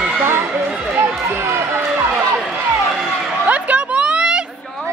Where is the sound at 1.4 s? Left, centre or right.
Right.